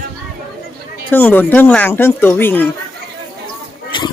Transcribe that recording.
เทิงบนเทิงล่างเทิงตัววิ่ง